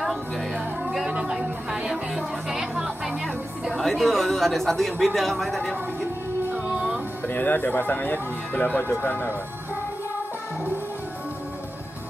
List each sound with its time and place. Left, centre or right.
1.3 s music: centre
3.7 s speech: centre
6.5 s music: right
7.2 s speech: left
8.5 s speech: left
8.8 s speech: left